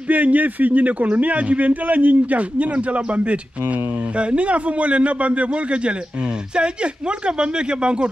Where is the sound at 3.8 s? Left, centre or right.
Right.